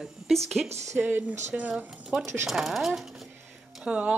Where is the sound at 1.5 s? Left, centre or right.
Centre.